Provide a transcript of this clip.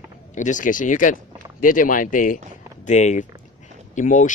In this case, you can determine the emotion.